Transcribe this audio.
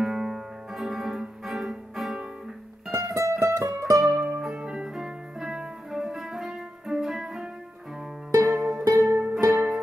(no speech)